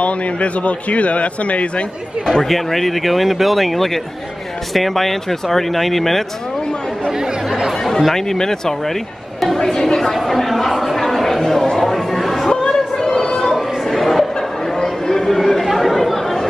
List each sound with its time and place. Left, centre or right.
0.0 s a man's voice: left
2.4 s speech: centre
7.1 s chatter: right
8.1 s speech: centre
10.2 s a sound: centre
11.8 s chatter: centre
12.6 s chatter: left
13.7 s a sound: centre
14.9 s chatter: centre